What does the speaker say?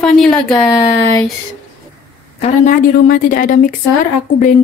Vanila guys. Karena di rumah tidak ada mixer, aku blender.